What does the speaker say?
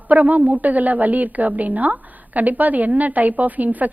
அப்புறமா மூட்டுகளில் வலி இருக்குது அப்படின்னா கண்டிப்பாக அது என்ன type of infection.